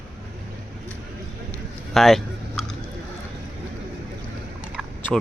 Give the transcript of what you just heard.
Bye.